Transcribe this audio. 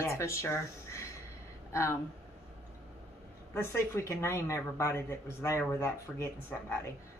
That's for sure. Let's see if we can name everybody that was there without forgetting somebody.